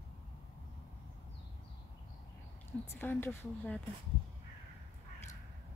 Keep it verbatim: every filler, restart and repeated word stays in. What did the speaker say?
It's wonderful weather.